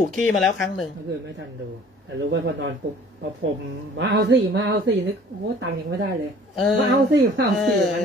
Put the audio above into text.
กขี้มาแล้วครั้งหนึ่ง เมื่อคืนไม่ทันดู แต่รู้ว่าพอนอนปุ๊บพอผมมาเอาสิมาเอาสินึกโอ้ตังค์ยังไม่ได้เลย เออ มาเอาสิมาเอาสิ